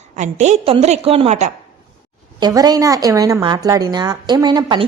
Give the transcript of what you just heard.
అంటే తొందర ఎక్కువ అనమాట. ఎవరైనా ఏమైనా మాట్లాడినా, ఏమైనా పని.